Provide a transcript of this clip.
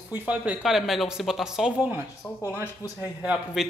Fui e falei pra ele, cara, é melhor você botar só o volante. Só o volante que você reaproveita.